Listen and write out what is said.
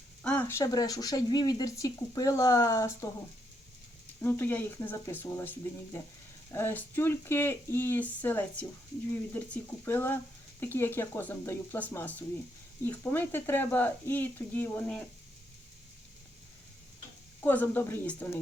А, ще брешу, ще дві відерці купила з того. Ну, то я їх не записувала сюди ніде. З тюльки і з селеців. Дві відерці купила, такі, як я козам даю, пластмасові. Їх помити треба, і тоді вони козам добре їсти вони.